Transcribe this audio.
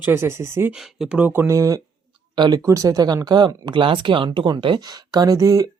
చేసేసేసి ఇప్పుడు కొన్ని లిక్విడ్స్ అయితే కనుక గ్లాస్కి అంటుకుంటాయి. కానీ ఇది.